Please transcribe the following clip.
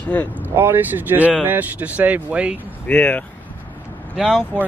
All this is just mesh to save weight. Yeah. Downforce.